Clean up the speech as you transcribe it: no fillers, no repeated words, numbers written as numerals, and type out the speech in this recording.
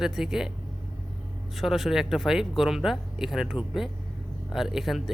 থেকে সরাসরি একটা পাইপ গরমটা এখানে ঢুকবে, আর এখান।